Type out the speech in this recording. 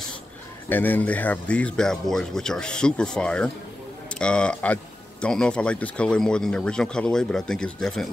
And then they have these bad boys, which are super fire. I don't know if I like this colorway more than the original colorway, but I think it's definitely